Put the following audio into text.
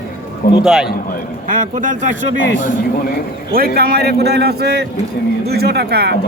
কোদাল। হ্যাঁ, কোদাল 420। ওই কামাইরে কোদাল আছে 200 টাকা।